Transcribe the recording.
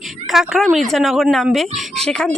কাকড়া মির্জানগর নামবে, সেখান।